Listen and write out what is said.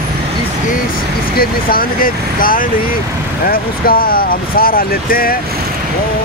इसके निशान के कारण ही उसका हम सहारा लेते हैं। वो।